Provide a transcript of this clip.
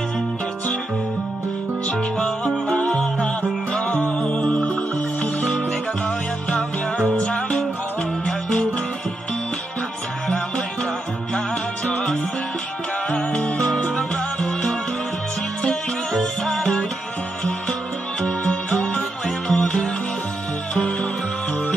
곁을 지켜온 나라는 걸. 내가 너였다면 참 행복할 텐데 한 사람을 더 가졌으니까. 누가 봐도 눈치챌 그 사랑을 너만 왜 모르니?